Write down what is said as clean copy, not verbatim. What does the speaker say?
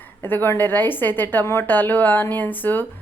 ఇదిగోండి రైస్ అయితే టమోటాలు, ఆనియన్స్.